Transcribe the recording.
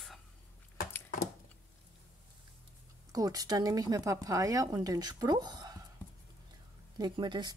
Gut, dann nehme ich mir Papaya und den Spruch, lege mir das